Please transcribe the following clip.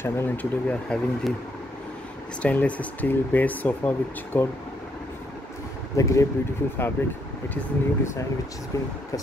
Channel, and today we are having the stainless steel base sofa which got the great beautiful fabric. It is the new design which has been.